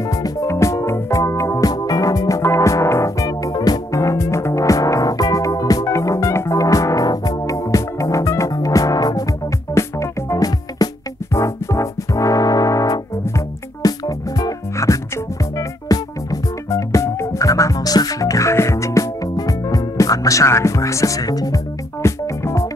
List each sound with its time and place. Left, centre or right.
0.1 s music: left
9.8 s music: left
22.0 s music: left